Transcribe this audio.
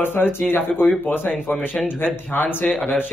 personal चीज या फिर कोई भी पर्सनल इन्फॉर्मेशन जो है ध्यान से अगर